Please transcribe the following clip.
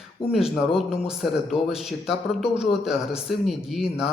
У міжнародному середовищі та продовжувати агресивні дії на